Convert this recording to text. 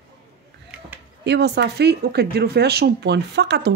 ايوا صافي، وكديروا فيها شامبوان فقط.